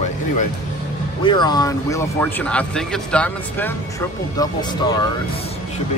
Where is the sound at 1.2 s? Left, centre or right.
Centre.